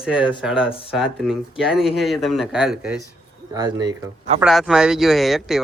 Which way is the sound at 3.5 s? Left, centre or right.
Centre.